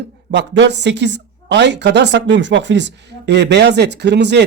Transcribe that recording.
Bak 4-8 ay kadar saklıyormuş. Bak Filiz, beyaz et, kırmızı et.